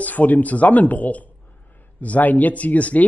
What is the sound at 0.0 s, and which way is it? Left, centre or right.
A man's voice, left.